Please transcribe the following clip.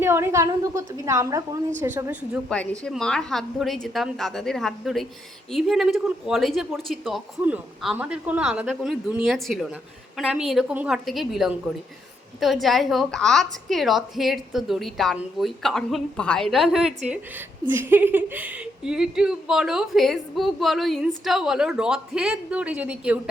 অনেক আনন্দ করতো, কিন্তু আমরা কোনোদিন সেসবের সুযোগ পাইনি। সে মার হাত ধরেই যেতাম, দাদাদের হাত ধরেই। ইভেন আমি যখন কলেজে পড়ছি তখনও আমাদের কোনো আলাদা কোনো দুনিয়া ছিল না, মানে আমি এরকম ঘর থেকে বিলং করি। তো যাই হোক, আজকে রথের তো দড়ি টানবই, কারণ ভাইরাল হয়েছে যে ইউটিউব বলো, ফেসবুক বলো, ইনস্টা বলো, রথের দড়ি যদি কেউ